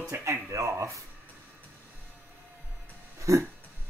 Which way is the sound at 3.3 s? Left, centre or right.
Right.